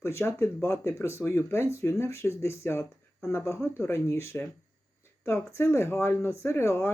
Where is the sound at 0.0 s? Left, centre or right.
Left.